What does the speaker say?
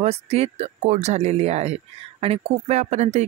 व्यवस्थित कोट झालेली आहे आणि खूप वेळापर्यंत.